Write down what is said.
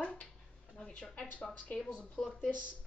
Now get your Xbox cables and plug this.